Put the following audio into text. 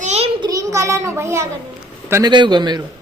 Same green કલરનું ભૈયા ગમે. તને કયું ગમેરું?